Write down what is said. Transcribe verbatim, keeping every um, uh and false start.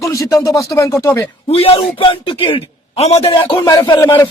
কোনো সিদ্ধান্ত বাস্তবায়ন করতে হবে। We are open to killed. আমাদের এখন মেরে ফেললে মেরে।